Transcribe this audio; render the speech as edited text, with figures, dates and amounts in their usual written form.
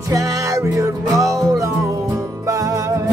Chariot roll on by.